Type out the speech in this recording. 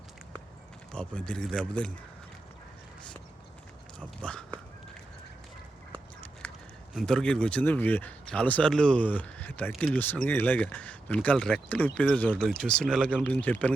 పాపం దీనికి దెబ్బ తగిలింది. అబ్బా, ఎంతవరకు ఇక్కడికి వచ్చింది. చాలాసార్లు టర్కీలు చూస్తాను కానీ ఇలాగ వెనకాల రెక్కలు విప్పేదే చూడడం చూస్తుంటే ఎలా కనిపించింది చెప్పాను.